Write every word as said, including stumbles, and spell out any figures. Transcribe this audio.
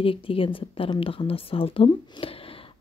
Керек деген заттарымды ғана салдым.